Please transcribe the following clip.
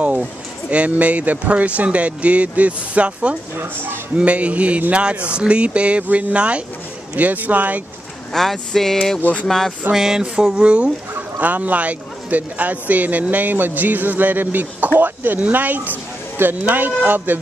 And may the person that did this suffer. Yes. May he not sleep every night. Just like I said with my friend Faroux, I'm like, I say in the name of Jesus, let him be caught the night of the